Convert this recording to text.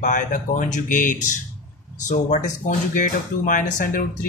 By the conjugate. So what is conjugate of 2 minus under root 3?